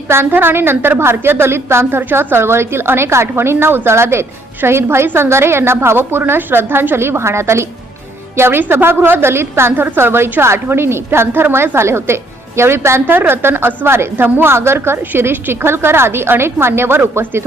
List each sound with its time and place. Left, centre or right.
0.1 s a woman's voice: right
8.4 s a woman's voice: right